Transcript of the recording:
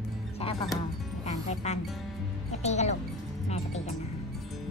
ใช้แอลกอฮอล์ในการช่วยปั้น จะตีกันลูกแม่จะตีกันนะคะ